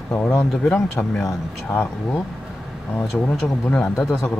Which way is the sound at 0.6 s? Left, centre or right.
Centre.